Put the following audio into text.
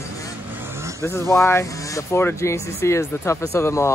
This is why the Florida GNCC is the toughest of them all.